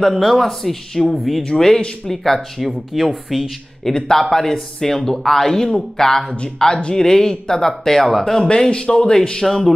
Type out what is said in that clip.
Não assistiu o vídeo explicativo que eu fiz, ele está aparecendo aí no card à direita da tela. Também estou deixando o